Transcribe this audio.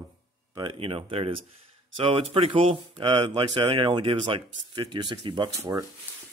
But, you know, there it is. So it's pretty cool. Like I said, I think I only gave us like 50 or 60 bucks for it.